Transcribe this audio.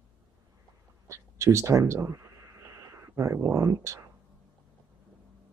Choose time zone. I want.